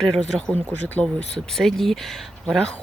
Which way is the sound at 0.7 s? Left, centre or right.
Left.